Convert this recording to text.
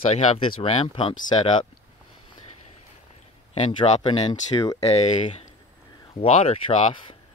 So I have this ram pump set up and dropping into a water trough.